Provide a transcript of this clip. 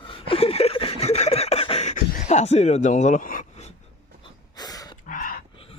Asi lo jong solo.